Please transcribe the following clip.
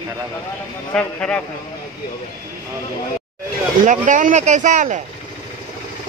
सब खराब है। लॉकडाउन में कैसा हाल है?